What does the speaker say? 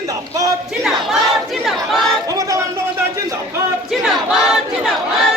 জিন্দাবাদ। জিন্দাবাদ, জিন্দাবাদ। মমতা বন্দ্যোপাধ্যায় জিন্দাবাদ। জিন্দাবাদ, জিন্দাবাদ।